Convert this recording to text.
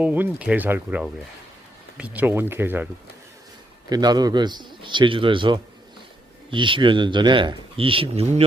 좋은 개살구라고 그래. 빛 좋은 개살구. 나도 그 제주도에서 20여 년 전에 26년.